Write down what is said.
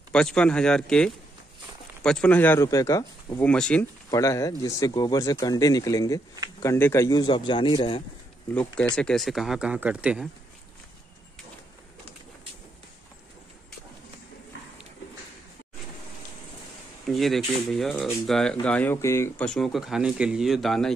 55,000 रुपये का वो मशीन पड़ा है, जिससे गोबर से कंडे निकलेंगे। कंडे का यूज़ आप जान ही रहे हैं लोग कैसे कैसे कहाँ कहाँ करते हैं। ये देखिए भैया, गायों के पशुओं के खाने के लिए दाना।